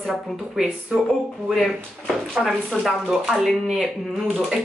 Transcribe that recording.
Appunto questo, oppure ora mi sto dando all'henné nudo e